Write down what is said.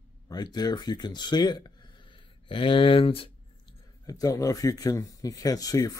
Right there, if you can see it. And I don't know if you can't see it.